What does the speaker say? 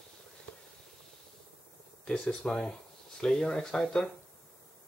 This is my Slayer Exciter.